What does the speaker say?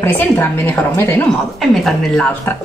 Presi entrambi, ne farò metà in un modo e metà nell'altra.